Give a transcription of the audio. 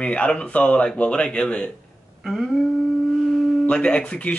I don't know, so like, what would I give it? Like the execution.